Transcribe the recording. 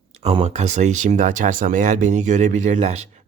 Ama kasayı şimdi açarsam eğer beni görebilirler.